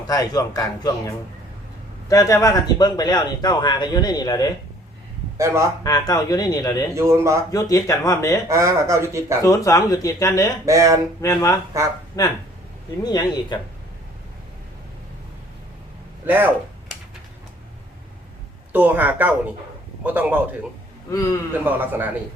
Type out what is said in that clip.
ท้ายช่วงกลางช่วงหยังแต่ว่าคันสิเบิ่งไปแล้วนี่95ก็อยู่ในนี่แหละเด้ แม่นบ่ 59อยู่ในนี่แหละเด้ อยู่แม่นบ่ อยู่ติดกันพร้อมเด้ 59อยู่ติดกัน 02อยู่ติดกันเด้ แม่น แม่นบ่ ครับ นั่นสิมีหยังอีกกัน แล้ว ตัว59นี่บ่ต้องเว้าถึง เพิ่นเว้าลักษณะนี้